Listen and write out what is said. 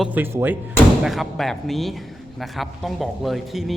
รถสวยๆนะครับแบบนี้นะครับต้องบอกเลยที่นี่